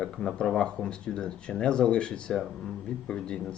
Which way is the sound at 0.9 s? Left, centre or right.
Centre.